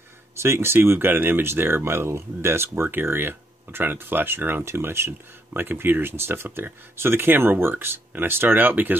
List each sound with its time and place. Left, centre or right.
0.4 s speech: right